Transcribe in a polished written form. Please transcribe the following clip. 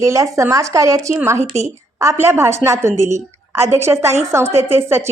केलेल्या समाजकार्याची माहिती आपल्या भाषणातून दिली. अध्यक्षस्थानी संस्थेचे सचिव.